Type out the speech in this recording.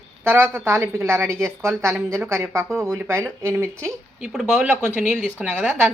తర్వాత తాలింపుకి ఇలా రెడీ చేసుకోవాలి. తాలింపు గింజలు, కరివేపాకు, ఉల్లిపాయలు, ఎండుమిర్చి. ఇప్పుడు బౌల్లో కొంచెం నీళ్ళు తీసుకున్నాం కదా, దాంట్లో.